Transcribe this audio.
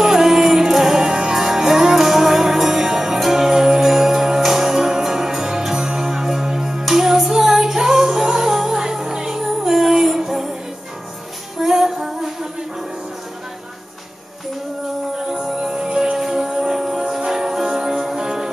Way back where I belong. Feels like I'm all the way back where I belong.